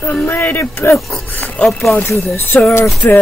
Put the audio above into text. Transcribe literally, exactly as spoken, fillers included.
I made it back up onto the surface.